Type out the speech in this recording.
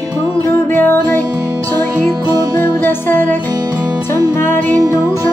Ulubionej, w słoiku był deserek, co Marin dużo.